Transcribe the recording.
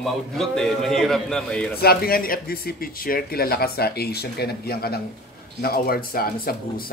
Maudlot eh. Mahirap na, mahirap. Sabi nga ni FDCP Chair, kilala ka sa Asian kaya nabigyan ka ng award sa Busan.